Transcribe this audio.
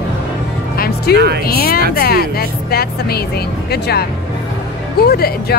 Times two, Nice. And that's amazing. Good job. Good job.